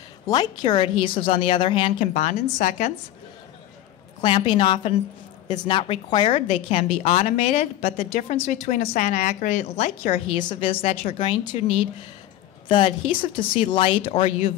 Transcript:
Light cure adhesives, on the other hand, can bond in seconds. Clamping often is not required. They can be automated, but the difference between a cyanoacrylate and light cure adhesive is that you're going to need the adhesive to see light or UV.